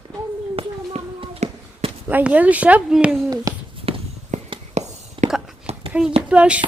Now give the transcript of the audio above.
Ben birinci olmam lazım. Lan yarış yapmıyoruz. Hani git barış.